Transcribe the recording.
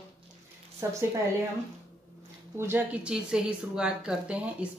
सबसे पहले हम पूजा की चीज़ से ही शुरुआत करते हैं। इस